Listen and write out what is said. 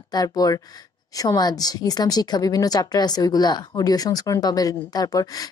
তারপর সমাজ, ইসলাম শিক্ষা, বিভিন্ন চ্যাপ্টার আছে, ওইগুলা অডিও সংস্করণ পাবেন। তারপর